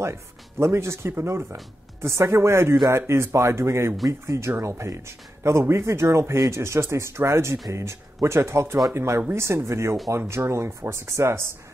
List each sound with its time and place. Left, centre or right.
0.0 s speech: right